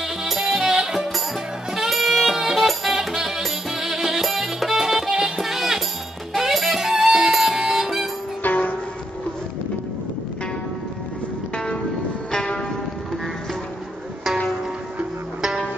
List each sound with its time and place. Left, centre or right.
0.0 s music: centre
8.4 s music: left
11.5 s music: left